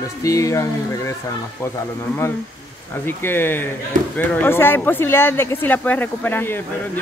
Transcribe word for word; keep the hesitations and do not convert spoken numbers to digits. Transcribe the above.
Investigan y regresan las cosas a lo normal. Así que espero yo. O sea, hay posibilidades de que sí la puedes recuperar. Sí, espero.